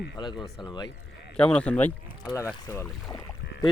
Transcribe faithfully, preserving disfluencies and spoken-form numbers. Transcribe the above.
ওয়ালাইকুম আসসালাম ভাই। কেমন আছেন ভাই? আল্লাহ রাখছে ভালো।